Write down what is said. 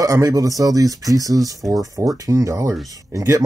I'm able to sell these pieces for $14 and get